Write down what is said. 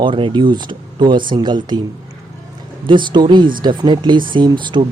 Or reduced to a single theme. This story is definitely seems to.